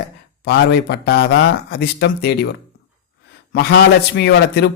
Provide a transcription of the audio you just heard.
பார்வைப்பட்டாதான் அதிர்ஷ்டம் தேடி வரும். மகாலட்சுமியோட.